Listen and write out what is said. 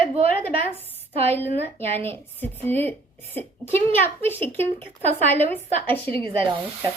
Bu arada ben style'ını, yani stili kim yapmış, kim tasarlamışsa aşırı güzel olmuş. Çok.